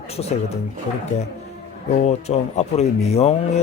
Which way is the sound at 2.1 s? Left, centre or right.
Left.